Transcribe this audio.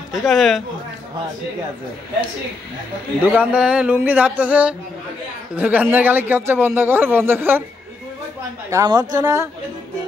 ঠিক আছে, হ্যাঁ ঠিক আছে। দোকানদার এনে লুঙ্গি ঝাড়তেছে, দোকানদার খালি কি হচ্ছে, বন্ধ কর বন্ধ কর, কাম হচ্ছে না।